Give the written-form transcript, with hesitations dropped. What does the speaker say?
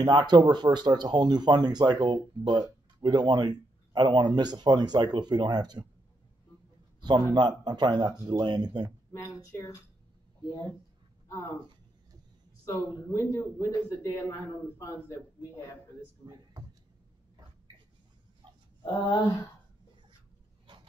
October 1st starts a whole new funding cycle, but we don't want to, I don't want to miss a funding cycle if we don't have to. So I'm trying not to delay anything. Madam Chair, Yes. So when is the deadline on the funds that we have for this committee?